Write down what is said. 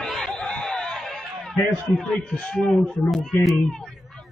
Pass complete to Sloan for no gain.